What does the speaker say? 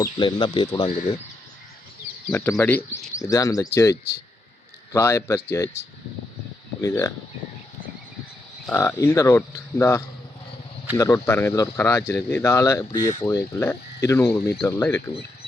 ரோட்டில் இருந்து அப்படியே தொடங்குது. மற்றபடி இதுதான் இந்த சர்ச், ராயப்பர் சர்ச். புனித இந்த ரோட் பாருங்கள், இதில் ஒரு கராஜ் இருக்குது. இதால் இப்படியே போய்க்குள்ள 200 மீட்டரில் இருக்குது.